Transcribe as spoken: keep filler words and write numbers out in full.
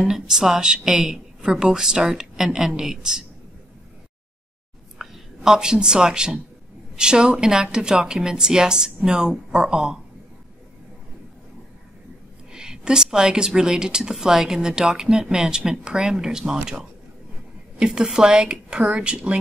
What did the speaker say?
N slash A for both start and end dates. Option selection. Show inactive documents yes, no, or all. This flag is related to the flag in the Document Management Parameters module. If the flag Purge Link